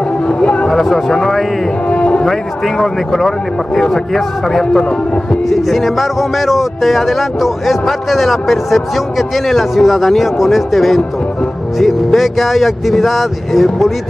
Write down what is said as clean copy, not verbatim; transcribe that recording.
A la asociación. No hay distingos, ni colores, ni partidos. Aquí es abierto lo. Sí, sin embargo, Homero, te adelanto, es parte de la percepción que tiene la ciudadanía con este evento. Sí, ve que hay actividad política.